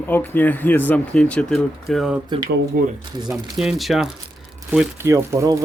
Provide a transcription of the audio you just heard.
Oknie jest zamknięcie tylko u góry. Zamknięcia, płytki oporowe.